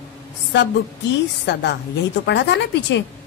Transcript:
सबकी सदा, यही तो पढ़ा था ना पीछे।